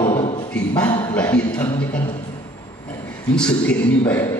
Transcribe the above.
Thì Bác là hiện thân với các những sự kiện như vậy.